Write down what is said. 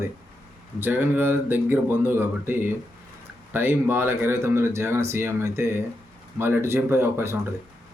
జగన్ గారి దగ్గర బంధువు కాబట్టి టైం బాగాలేక 29లో జగన్ సీఎం అయితే మళ్ళీ అటు జంప్ అయ్యే అవకాశం ఉంటుంది.